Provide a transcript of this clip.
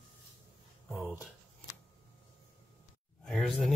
Old. Here's the